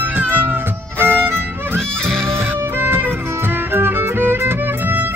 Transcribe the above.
(no speech)